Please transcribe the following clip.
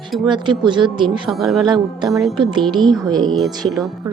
শিবরাত্রি পুজোর দিন সকালবেলা উঠতে আমার একটু দেরিই হয়ে গিয়েছিল।